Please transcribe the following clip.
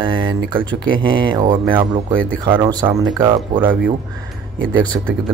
निकल चुके हैं और मैं आप लोग को ये दिखा रहा हूँ सामने का पूरा व्यू। ये देख सकते हो कितना।